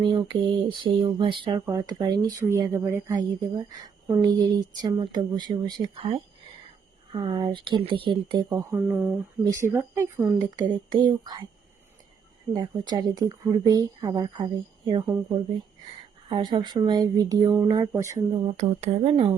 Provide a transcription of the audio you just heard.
আমি ওকে সেই অভ্যাসটা আর করাতে পারিনি, শুয়ে একেবারে খাইয়ে দেওয়ার। ও নিজের ইচ্ছা মতো বসে বসে খায়, আর খেলতে খেলতে কখনো বেশিরভাগটাই ফোন দেখতে দেখতেই ও খায়। দেখো চারিদিক ঘুরবে আবার খাবে, এরকম করবে। আর সবসময় ভিডিও ওনার পছন্দ মতো হতে হবে না।